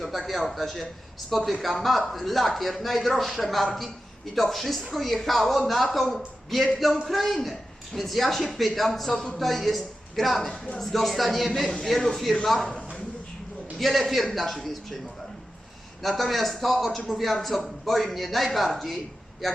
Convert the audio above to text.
Takie auta się spotyka, mat, lakier, najdroższe marki i to wszystko jechało na tą biedną krainę. Więc ja się pytam, co tutaj jest grane. Dostaniemy w wielu firmach, wiele firm naszych jest przejmowanych. Natomiast to, o czym mówiłam, co boi mnie najbardziej, jak